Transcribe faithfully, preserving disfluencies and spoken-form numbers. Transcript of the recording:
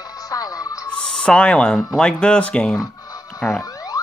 Silent. Silent, like this game. Alright.